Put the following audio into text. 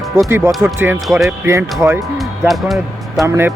প্রতি বছর চেঞ্জ করে, পেন্ট হয়, যার কারণে তার মানে।